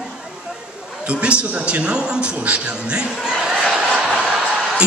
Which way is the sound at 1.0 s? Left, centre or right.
Right.